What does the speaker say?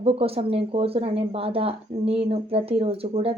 డబ్బు కోసం నేను కోరుతున్నానే బాధ నేను ప్రతిరోజు కూడా.